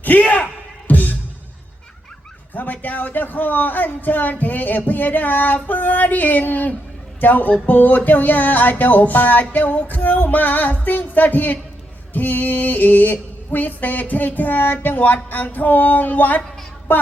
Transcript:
เคลียร์ ข้าพเจ้าจะขออัญเชิญเทพยดาฟ้าดิน เจ้าปู่เจ้าย่าเจ้าป่าเจ้าเข้ามาสิงสถิต ที่ วิเศษชัยชาญจังหวัดอ่างทองวัด